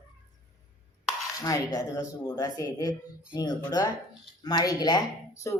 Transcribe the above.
மழைக்கு அதுக்கு சூடாக செய்து நீங்கள் கூட மழைக்கில்.